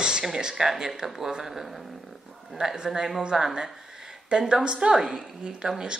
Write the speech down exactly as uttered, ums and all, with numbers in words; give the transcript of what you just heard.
Mieszkanie to było wynajmowane. Ten dom stoi i to mieszkanie.